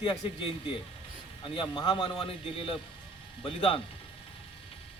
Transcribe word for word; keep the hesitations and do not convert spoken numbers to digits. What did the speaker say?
ऐतिहासिक जयंती आहे आणि या महामानवाने दिलेलं बलिदान.